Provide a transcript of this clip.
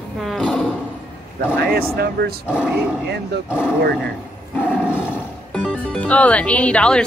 The highest numbers will be in the corner. Oh, the $80.